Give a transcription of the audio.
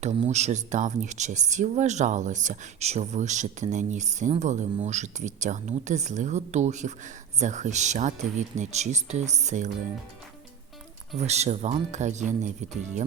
Тому що з давніх часів вважалося, що вишиті на ній символи можуть відтягнути злих духів, захищати від нечистої сили. Вишиванка є невід'ємною.